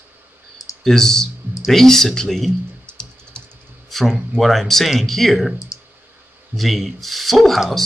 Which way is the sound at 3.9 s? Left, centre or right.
Centre.